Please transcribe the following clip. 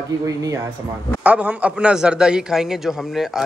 बाकी कोई नहीं आया सामान। अब हम अपना जर्दा ही खाएंगे जो हमने।